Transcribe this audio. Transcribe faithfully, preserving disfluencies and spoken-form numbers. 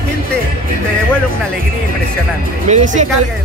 Gente te devuelve una alegría impresionante. Me decía que